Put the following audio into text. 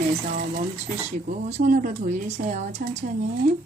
에서 멈추시고 손으로 돌리세요. 천천히.